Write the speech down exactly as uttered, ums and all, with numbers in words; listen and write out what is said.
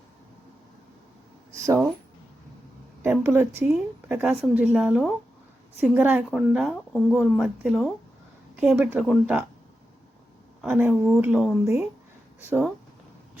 So temple వచ్చి ప్రకాశం జిల్లాలో సింగరాయకొండ ఒంగోలు మధ్యలో కేబిట్రగుంట అనే ఊర్లో ఉంది. సో.